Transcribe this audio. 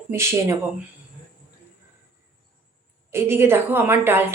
মিশিয়ে নেব। এইদিকে দেখো আমার ডালটা।